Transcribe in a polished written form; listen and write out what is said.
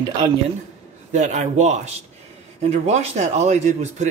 Onion that I washed. And to wash that, all I did was put